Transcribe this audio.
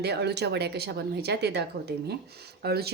अळूच्या वड्या कशा बनवायच्या ते दाखवते मी. अळूची.